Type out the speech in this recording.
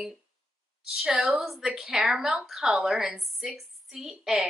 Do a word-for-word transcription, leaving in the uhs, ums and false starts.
Chose the caramel color in six C A.